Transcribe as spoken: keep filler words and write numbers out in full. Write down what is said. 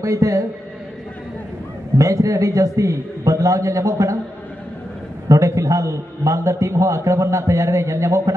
ᱵᱟᱹᱭᱛᱮ मैच रे अड़ी जस्ती बदलाव ñel ñamok kana। नोडे फिलहाल मालदा टीम हो आक्रमण ना तैयारी रे ñel ñamok kana।